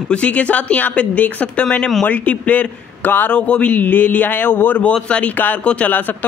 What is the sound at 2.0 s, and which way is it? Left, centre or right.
Speech, left.